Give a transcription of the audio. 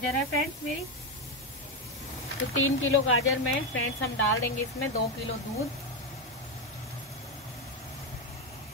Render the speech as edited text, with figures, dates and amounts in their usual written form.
गाजर है फ्रेंड्स मेरी, तो 3 किलो गाजर में फ्रेंड्स हम डाल देंगे इसमें 2 किलो दूध।